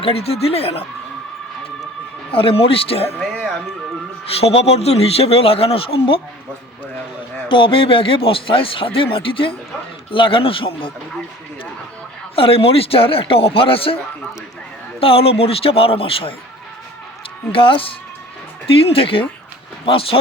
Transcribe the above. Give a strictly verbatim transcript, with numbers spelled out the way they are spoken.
তরকারিতে দিলে এনাফ। আর এই মরিচটা শোভাবর্ধন হিসেবেও লাগানো সম্ভব, টবে, ব্যাগে, বস্তায়, ছাদে, মাটিতে লাগানো সম্ভব। আর এই মরিচটার একটা অফার আছে, তা হলো মরিচটা বারো মাস হয়। গাছ তিন থেকে পাঁচ ছয়।